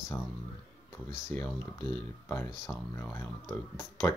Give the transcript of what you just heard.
Sen får vi se om det blir Bergshamra och hämta ut ett paket.